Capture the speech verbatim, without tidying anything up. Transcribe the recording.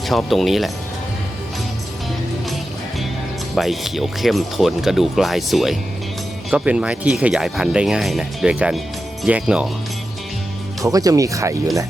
ชอบตรงนี้แหละ ใบเขียวเข้มโทนกระดูกลายสวย ก็เป็นไม้ที่ขยายพันธุ์ได้ง่ายนะ โดยการแยกหน่อ เขาก็จะมีไข่อยู่นะ